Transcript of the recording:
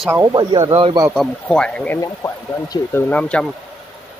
6 bây giờ rơi vào tầm khoảng, em nhắm khoảng cho anh chị từ 500.